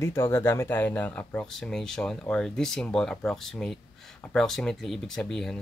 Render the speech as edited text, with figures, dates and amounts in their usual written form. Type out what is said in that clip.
Dito, gagamit tayo ng approximation or this symbol approximately, ibig sabihin.